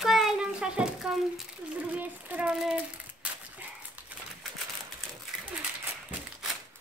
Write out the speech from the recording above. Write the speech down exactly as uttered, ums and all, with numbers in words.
Kolejną saszetką z drugiej strony.